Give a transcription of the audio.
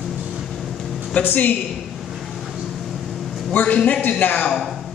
But see, we're connected now.